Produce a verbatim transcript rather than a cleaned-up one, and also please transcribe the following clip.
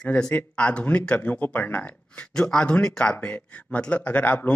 जैसे आधुनिक कवियों को पढ़ना है, जो आधुनिक काव्य है, मतलब अगर आप लोगों।